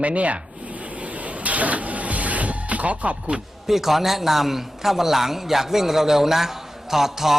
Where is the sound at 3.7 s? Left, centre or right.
Centre.